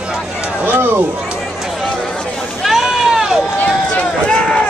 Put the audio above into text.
Hello.